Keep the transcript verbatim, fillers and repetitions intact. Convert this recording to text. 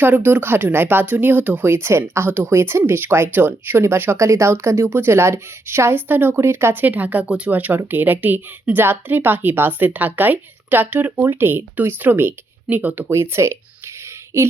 সড়ক দুর্ঘটনায় পাঁচজন নিহত হয়েছেন, আহত হয়েছেন বেশ কয়েকজন। শনিবার সকালে দাউদকান্দি উপজেলার শায়েস্তানগরের কাছে ঢাকা কচুয়া সড়কের একটি যাত্রীবাহী বাসের ধাক্কায় ট্রাক্টর উল্টে দুই শ্রমিক নিহত হয়েছে।